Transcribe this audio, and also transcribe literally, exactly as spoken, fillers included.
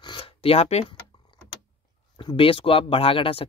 तो यहाँ पे बेस को आप बढ़ा घटा सकते।